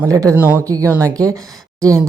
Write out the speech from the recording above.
അമലേട്ടൻ നോക്കിക്കോന്നൊക്കെ Jayanti.